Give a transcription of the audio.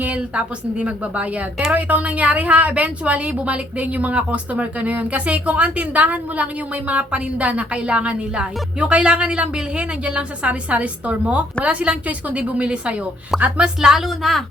Tapos hindi magbabayad. Pero itong nangyari ha, eventually bumalik din yung mga customer ko na yun. Kasi kung ang tindahan mo lang yung may mga paninda na kailangan nila, yung kailangan nilang bilhin, nandiyan lang sa sari-sari store mo, wala silang choice kundi bumili sa'yo. At mas lalo na